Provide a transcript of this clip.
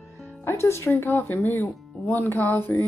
I just drink coffee, maybe one coffee.